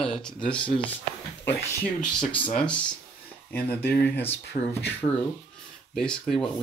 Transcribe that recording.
But this is a huge success, and the theory has proved true. Basically what we